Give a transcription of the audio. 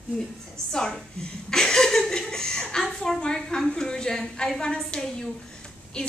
Sorry. And for my conclusion, I want to say you is.